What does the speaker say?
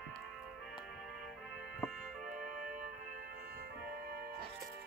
(no speech)